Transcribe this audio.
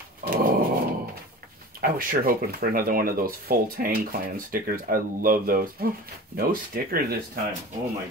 Oh, I was sure hoping for another one of those full Tang Clan stickers. I love those. No sticker this time. Oh my